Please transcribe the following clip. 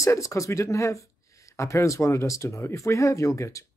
Said it's because we didn't have. Our parents wanted us to know, if we have, you'll get.